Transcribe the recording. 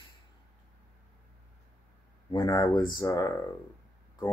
When I was going